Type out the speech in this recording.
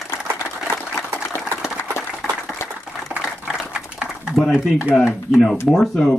But I think, you know, more so